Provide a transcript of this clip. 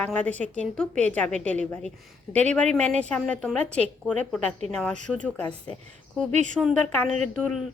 বাংলাদেশে কিন্তু পেয়ে যাবে ডেলিভারি। ডেলিভারি ম্যানের সামনে তোমরা চেক করে প্রোডাক্টটি নেওয়ার সুযোগ আছে। খুবই সুন্দর কানের দুল।